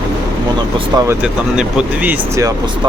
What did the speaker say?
Можна поставити там не по 200, а поставити.